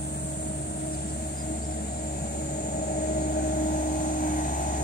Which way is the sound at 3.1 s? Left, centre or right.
Left.